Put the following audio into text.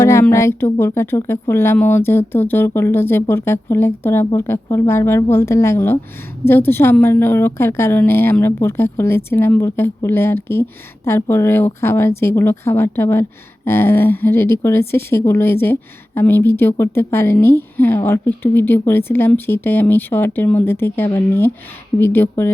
পরে আমরা একটু বোরকা টোরকা খুললাম। ও যেহেতু জোর করলো যে বোরকা খোলে, তোরা বোরকা খোল, বারবার বলতে লাগলো। যেহেতু সম্মান রক্ষার কারণে আমরা বোরকা খুলেছিলাম, বোরকা খুলে আর কি তারপরে ও খাবার যেগুলো খাবার টাবার রেডি করেছে সেগুলোই যে আমি ভিডিও করতে পারিনি, হ্যাঁ, অল্প একটু ভিডিও করেছিলাম, সেটাই আমি শর্টের মধ্যে থেকে আবার নিয়ে ভিডিও করে।